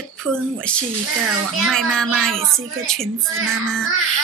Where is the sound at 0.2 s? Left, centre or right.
Centre.